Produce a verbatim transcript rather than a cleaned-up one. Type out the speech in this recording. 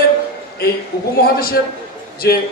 এই উপমহাদেশের যে।